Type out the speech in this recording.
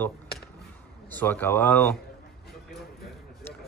Su acabado.